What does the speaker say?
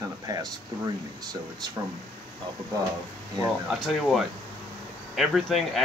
Kind of passed through me, so it's from up above. And, well, I tell you what, everything.